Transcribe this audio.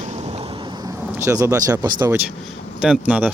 Сейчас задача поставить тент надо.